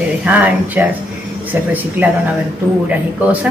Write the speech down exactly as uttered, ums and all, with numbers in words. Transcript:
Anchas, se reciclaron aberturas y cosas.